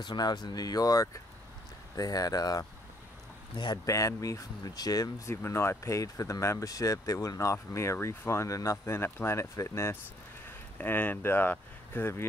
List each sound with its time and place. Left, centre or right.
0.0 s speech: left
3.5 s speech: left
3.8 s speech: left
5.3 s speech: left
10.8 s speech: left